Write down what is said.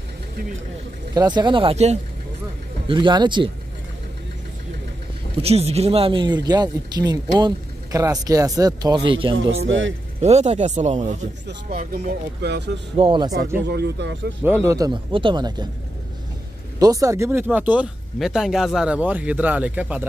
Kraska qanaqa aka? Yurganichi? 320 ming yurgan, 2010, kraskasi toza ekan do'stlar. Evet aka, assalomu alaykum. Uchta Spark'im bor, olib qo'yasiz. Xudo xohlasa aka. Bozorga o'tasiz. Bo'ldi, o'taman. O'taman aka. Do'stlar, gibrid motor, metan gazlari bor, gidravlika.